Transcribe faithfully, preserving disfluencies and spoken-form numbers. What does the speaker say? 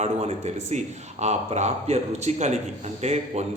అని తెలిసి ఆ ప్రాప్య రుచి కలిగి, అంటే పొందే.